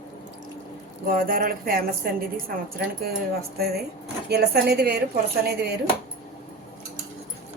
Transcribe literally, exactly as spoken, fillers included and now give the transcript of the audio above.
గోదావరికి ఫేమస్ అండి ఇది, సంవత్సరానికి వస్తుంది. ఇలస అనేది వేరు, పులస అనేది వేరు.